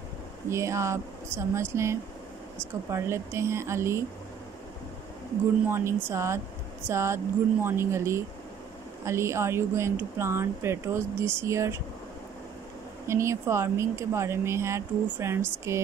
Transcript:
ये आप समझ लें, इसको पढ़ लेते हैं। Ali, good morning Saad. Saad, good morning Ali. Ali, are you going to plant potatoes this year? यानी ये फार्मिंग के बारे में है, टू फ्रेंड्स के।